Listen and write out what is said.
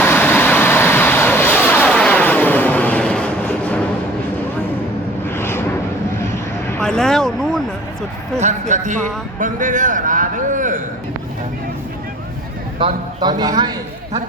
ไปแล้วนู่นน่ะ สุด ท่านกะทิเบิ่งได้เด้อลาเด้อ ตอนนี้ให้ท่าน